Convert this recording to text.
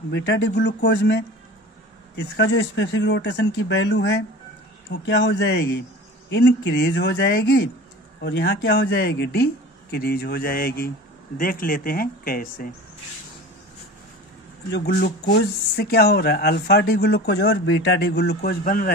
Beta D glucose में इसका जो स्पेसिफिक रोटेशन की वैल्यू है वो क्या हो जाएगी, इंक्रीज हो जाएगी, और यहाँ क्या हो जाएगी, डिक्रीज हो जाएगी। देख लेते हैं कैसे। जो ग्लूकोज से क्या हो रहा है, alpha D glucose और beta D glucose बन रहे।